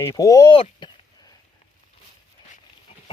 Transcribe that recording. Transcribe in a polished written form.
โพด